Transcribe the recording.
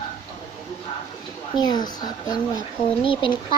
เนี่ยค่ะ เป็นแบบโพนี่เป็นป้า